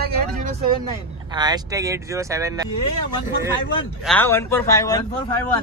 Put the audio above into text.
8079. #8079. 1451. हा, 1451. 1451.